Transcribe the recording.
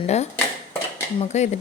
നമുക്ക്.